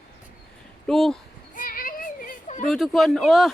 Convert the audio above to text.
ดู ดูทุกคน โอ้